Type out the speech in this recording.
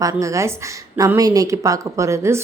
பாருங்கள் காய்ஸ், நம்ம இன்றைக்கி பார்க்க போகிறது.